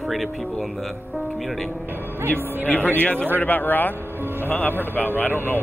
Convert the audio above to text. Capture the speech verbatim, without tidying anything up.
Creative people in the community. You've, you've heard, you guys have heard about Raw? Uh-huh, I've heard about Raw. I don't know.